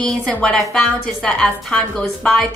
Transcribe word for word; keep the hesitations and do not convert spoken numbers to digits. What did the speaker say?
And what I found is that as time goes by,